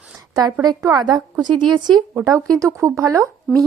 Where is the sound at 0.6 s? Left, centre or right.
Right.